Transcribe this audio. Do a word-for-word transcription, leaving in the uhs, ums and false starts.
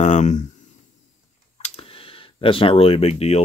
Um, that's not really a big deal.